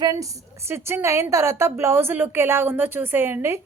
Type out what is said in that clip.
Friends, stitching అయిన తర్వాత blouse look ఎలా ఉందో చూసేయండి.